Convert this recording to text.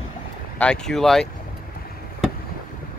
IQ light.